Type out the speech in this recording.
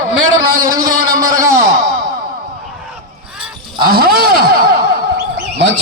Madam 8వ నెంబర్గా. ఆహా, మంచి.